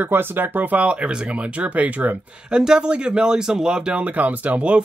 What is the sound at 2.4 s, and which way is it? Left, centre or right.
Speech, centre.